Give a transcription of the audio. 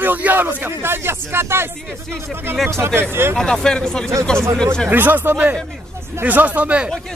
Ο διάολος κι αυτός. Τα ίδια σκατά εσείς επιλέξατε να τα φέρετε στο Διοικητικό Συμβούλιο της Ένωσης. Χρυσόστομε, Χρυσόστομε.